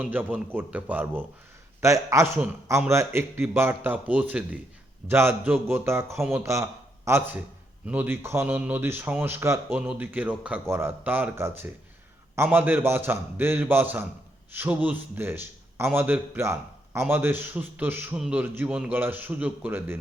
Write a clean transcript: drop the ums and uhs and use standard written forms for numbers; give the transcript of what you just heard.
জীবনযাপন করতে পারবো। তাই আসুন আমরা একটি বার্তা পৌঁছে দিই, যার যোগ্যতা ক্ষমতা আছে নদী খনন, নদী সংস্কার ও নদীকে রক্ষা করা, তার কাছে। আমাদের বাঁচান, দেশ বাঁচান, সবুজ দেশ আমাদের প্রাণ, আমাদের সুস্থ সুন্দর জীবন গড়ার সুযোগ করে দিন।